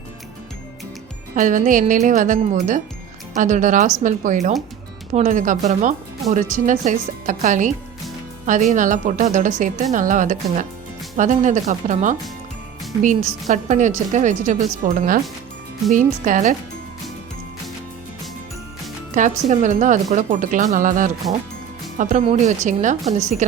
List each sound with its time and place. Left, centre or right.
1.4 s speech: right
19.1 s speech: right